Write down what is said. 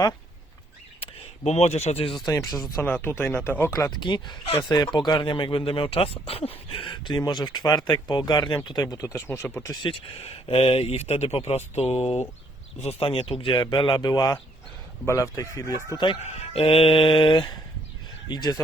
Bo młodzież raczej zostanie przerzucona tutaj na te okladki. Ja sobie pogarniam, jak będę miał czas. Czyli może w czwartek poogarniam tutaj, bo tu też muszę poczyścić. I wtedy po prostu zostanie tu, gdzie Bela była. Bela w tej chwili jest tutaj. Idzie.